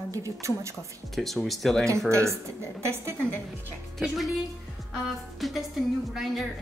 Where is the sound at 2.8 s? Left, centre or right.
Right.